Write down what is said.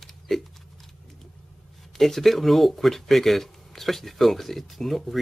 It's a bit of an awkward figure, especially the film, because it's not